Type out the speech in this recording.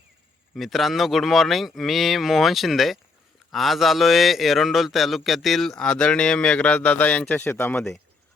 मित्रांनो, good morning. मी मोहन शिंदे. आज आलो आहे एरंडोल तालुक्यातील आदरणीय मेघराज दादा यांच्या शेतामध्ये.